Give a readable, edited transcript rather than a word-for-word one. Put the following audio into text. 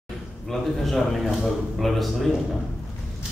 Владыка же меня благословил, да?